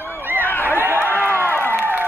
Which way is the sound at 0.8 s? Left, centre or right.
Right.